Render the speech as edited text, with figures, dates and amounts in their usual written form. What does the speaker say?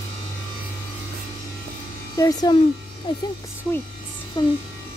There's some, I think, sweets from.